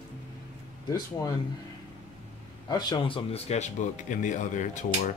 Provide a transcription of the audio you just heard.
This one, I've shown some of the sketchbook in the other tour.